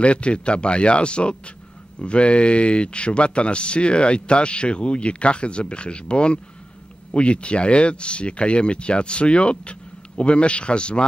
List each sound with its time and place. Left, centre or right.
0.0 s speech: left